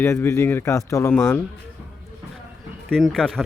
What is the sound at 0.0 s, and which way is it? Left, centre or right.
Speech, left.